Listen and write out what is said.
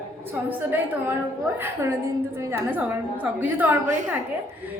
সমস্তটাই তোমার উপর, কোনোদিন তো তুমি জানো সবার সব কিছু তোমার উপরেই থাকে।